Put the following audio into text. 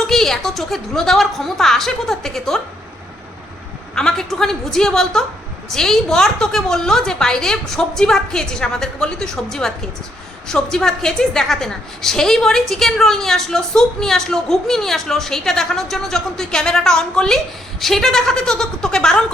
কি এত চোখে ধুলো দেওয়ার ক্ষমতা আসে কোথার থেকে তোর? আমাকে একটুখানি বুঝিয়ে বলতো। যেই বর তোকে বললো যে বাইরে সবজি ভাত খেয়েছিস, আমাদেরকে বললি তুই সবজি ভাত খেয়েছিস, সবজি ভাত খেয়েছিস দেখাতে না, সেই বরই চিকেন রোল নিয়ে আসলো, স্যুপ নিয়ে আসলো, ঘুগনি নিয়ে আসলো, সেইটা দেখানোর জন্য যখন তুই ক্যামেরাটা অন করলি, সেটা দেখাতে তো তোকে বারণ।